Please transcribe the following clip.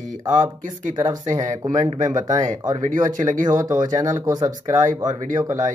आप किसकी तरफ से हैं, कमेंट में बताएं और वीडियो अच्छी लगी हो तो चैनल को सब्सक्राइब और वीडियो को लाइक।